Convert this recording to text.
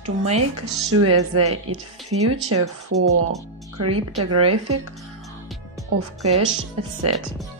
To make sure that it future for cryptographic of cash asset.